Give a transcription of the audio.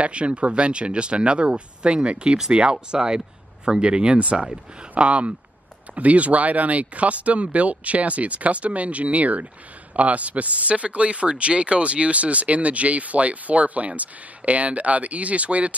Detection prevention, just another thing that keeps the outside from getting inside. These ride on a custom-built chassis. It's custom engineered specifically for Jayco's uses in the Jay Flight floor plans. And the easiest way to